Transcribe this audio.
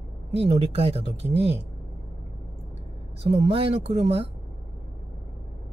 に乗り換えた時に、その前の車。